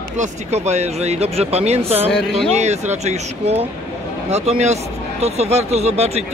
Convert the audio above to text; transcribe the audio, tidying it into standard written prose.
Plastikowa, jeżeli dobrze pamiętam, Serio? To nie jest raczej szkło. Natomiast to, co warto zobaczyć,